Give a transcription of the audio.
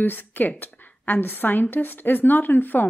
Kit, and the scientist is not informed.